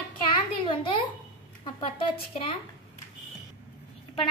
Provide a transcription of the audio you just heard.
Candle வந்து நான் பற்ற வச்சுக்கிறேன். இப்போ.